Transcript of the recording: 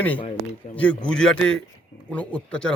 যে গুজরাটে কোনো অত্যাচার।